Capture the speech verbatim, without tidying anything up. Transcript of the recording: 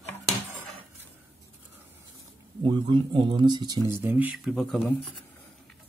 Uygun olanı seçiniz demiş. Bir bakalım.